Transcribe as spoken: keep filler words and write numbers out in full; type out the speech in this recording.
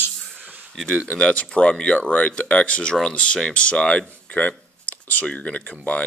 You did, and that's a problem you got right. The x's are on the same side, okay? So you're gonna combine.